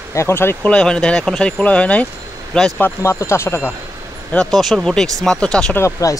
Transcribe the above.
এখন শাড়ি খোলাই হয়নি, দেখেন এখন শাড়ি খোলাই হয় নাই। প্রাইস মাত্র 400 টাকা। এটা তসর বুটিক্স, মাত্র 400 টাকা প্রাইস।